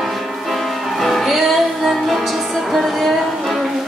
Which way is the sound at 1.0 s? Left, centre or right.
Centre.